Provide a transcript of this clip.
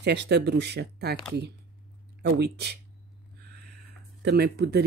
Esta bruxa está aqui, a Witch. Também poderia.